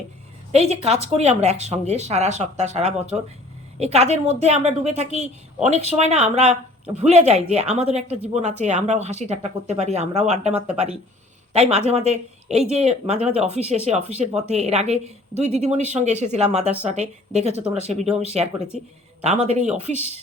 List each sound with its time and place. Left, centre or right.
0.5 s speech: right